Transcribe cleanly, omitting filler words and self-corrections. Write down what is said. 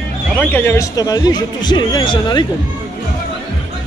Avant, quand il y avait cette maladie, je toussais, les gens ils s'en allaient quoi.